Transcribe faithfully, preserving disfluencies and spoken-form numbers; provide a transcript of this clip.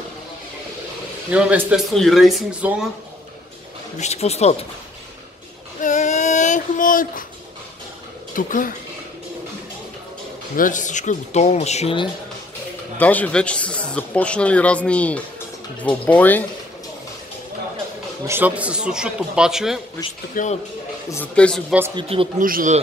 Имаме естествено и рейсинг зона. Вижте какво става тук. Ех, майко! Тук вече всичко е готово, машини. Даже вече са се започнали разни двубои. Нещата се случват, обаче, вижте, тук има за тези от вас, които имат нужда да